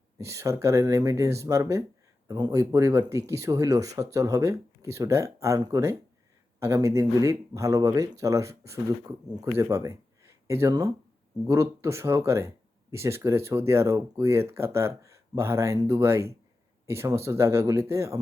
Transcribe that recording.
সরকারের রেমিটেন্স বাড়বে এবং ওই পরিবারটি কিছু হইলেও সচ্ছল হবে, কিছুটা আর্ন করে আগামী দিনগুলি ভালোভাবে চলার সুযোগ খুঁজে পাবে। এজন্য গুরুত্ব সহকারে বিশেষ করে Saudi Arab, Kuwait, Qatar, Bahrain, Dubai এই সমস্ত জায়গাগুলিতে।